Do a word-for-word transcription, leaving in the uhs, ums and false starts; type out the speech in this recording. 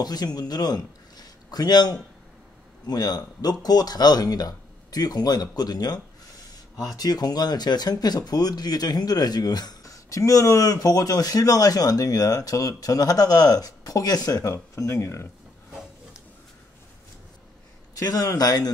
없으신 분들은 그냥 뭐냐 넣고 닫아도 됩니다. 뒤에 공간이 넓거든요. 아, 뒤에 공간을 제가 창피해서 보여드리기 좀 힘들어요 지금. 뒷면을 보고 좀 실망하시면 안 됩니다. 저도, 저는 하다가 포기했어요, 선정리를. 최선을 다했는데.